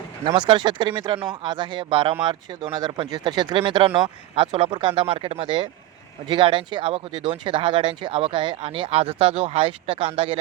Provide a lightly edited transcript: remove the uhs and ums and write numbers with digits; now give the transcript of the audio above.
नमस्कार शेतकरी मित्रांनो, आज आहे 12 मार्च 2025. तर शेतकरी मित्रांनो, आज सोलापूर कांदा मार्केटमध्ये जी गाड्यांची आवक होती, 210 गाड्यांची आवक आहे आणि आजचा जो हायेस्ट कांदा गेला.